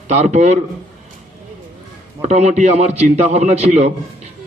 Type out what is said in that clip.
তারপর মোটামুটি আমার চিন্তা ভাবনা ছিল।